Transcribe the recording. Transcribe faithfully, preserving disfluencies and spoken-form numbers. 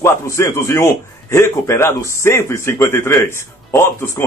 quatrocentos e um, recuperados cento e cinquenta e três, óbitos